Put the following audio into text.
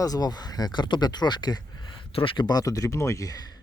Показував. Картопля трошки багато дрібної.